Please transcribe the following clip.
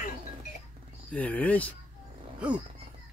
There he is. Oh.